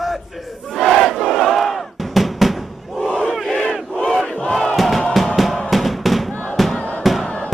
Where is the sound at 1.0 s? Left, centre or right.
Centre.